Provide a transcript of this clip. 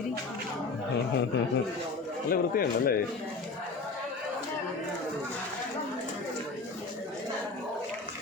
നല്ല വൃത്തിയുണ്ടല്ലേ?